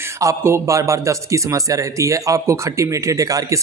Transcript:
आपको बार बार दस्त की समस्या रहती है, आपको खट्टी मीठे डकार की।